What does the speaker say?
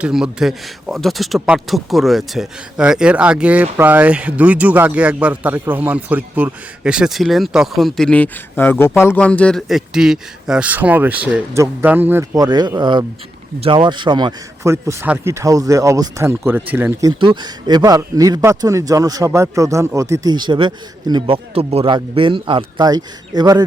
মধ্যে যথেষ্ট পার্থক্য রয়েছে। এর আগে প্রায় 2 যুগ আগে একবার তারেক রহমান ফরিদপুর এসেছিলেন, তখন তিনি গোপালগঞ্জের একটি সমাবেশে যোগদানের পরে যাওয়ার সময় ফরিদপুর সার্কিট হাউসে অবস্থান করেছিলেন। কিন্তু এবার নির্বাচনী জনসভায় প্রধান অতিথি হিসেবে তিনি বক্তব্য রাখবেন, আর তাই এবারের